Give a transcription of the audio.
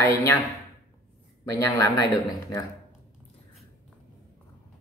Bài nhân làm này được này nè.